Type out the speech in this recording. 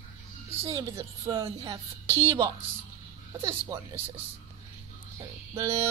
See if the phone have keyboards. What this one this is? Blue.